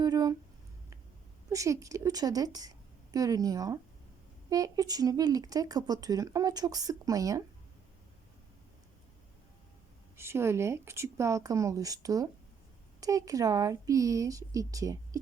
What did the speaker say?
Bu şekilde 3 adet görünüyor. Ve üçünü birlikte kapatıyorum ama çok sıkmayın. Şöyle küçük bir halkam oluştu. Tekrar 1, 2.